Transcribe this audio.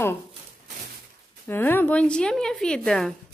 Ah, bom dia, minha vida.